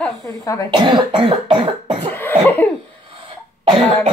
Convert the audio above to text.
That was really funny.